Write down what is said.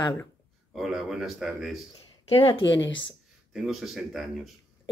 Pablo. Hola, buenas tardes. ¿Qué edad tienes? Tengo 60 años.